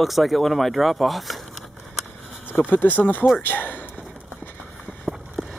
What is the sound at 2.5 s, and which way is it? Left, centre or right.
Speech, left.